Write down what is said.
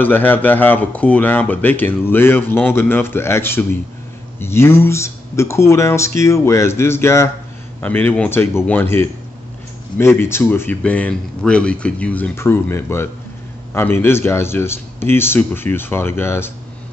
That have that high of a cooldown, but they can live long enough to actually use the cooldown skill. Whereas this guy, I mean, it won't take but one hit, maybe two if your band really could use improvement. But I mean, this guy's just, he's super fuse fodder, guys.